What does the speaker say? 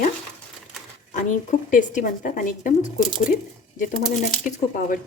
आणि खूप टेस्टी बनतात आणि एकदमच कुरकुरीत, जे तुम्हाला नक्कीच खूप आवडतील.